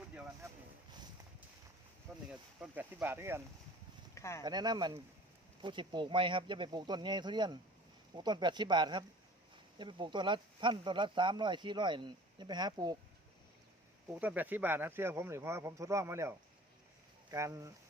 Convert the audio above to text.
รุ่นเดียวกันครับนี่ ต้นนี้ก็ต้น80 บาทด้วยกัน ค่ะ แต่แนะนำมัน ผู้ที่ปลูกใหม่ครับอย่าไปปลูกต้นใหญ่ทุเรียนปลูกต้น80 บาทครับ อย่าไปปลูกต้นละพันต้นละ300 400อย่าไปหาปลูก ปลูกต้น80 บาทนะเชื่อผมเลยเพราะว่าผมทดลองมาแล้ว การ